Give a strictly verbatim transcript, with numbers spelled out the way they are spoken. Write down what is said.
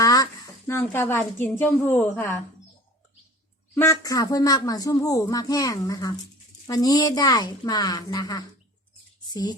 น้องกาบานกินชมพู่ค่ะ มักค่ะเพื่อนมักมาชมพู่มักแห้งนะคะ วันนี้ได้มานะคะ สี